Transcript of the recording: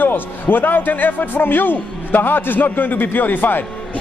Yours. Without an effort from you, the heart is not going to be purified.